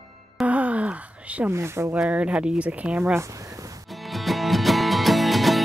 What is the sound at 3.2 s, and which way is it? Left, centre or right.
Speech, right.